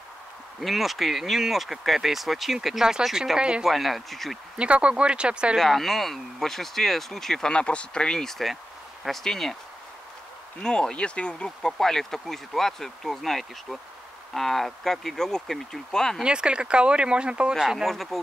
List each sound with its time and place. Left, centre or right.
0.6 s speech: centre
3.3 s speech: centre
3.6 s speech: centre
4.6 s speech: right
5.6 s speech: centre
7.4 s speech: left
10.6 s speech: centre
16.3 s speech: centre
17.6 s speech: centre
17.8 s speech: centre